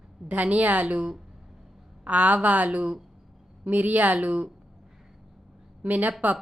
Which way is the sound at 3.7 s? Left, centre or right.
Right.